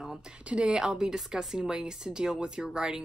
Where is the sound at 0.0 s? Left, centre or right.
Centre.